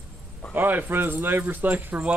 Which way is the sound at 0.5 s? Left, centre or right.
Right.